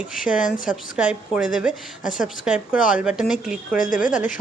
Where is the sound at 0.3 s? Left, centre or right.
Left.